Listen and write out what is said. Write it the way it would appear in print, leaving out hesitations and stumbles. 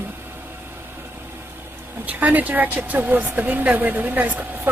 I'm trying to direct it towards the window where the window's got the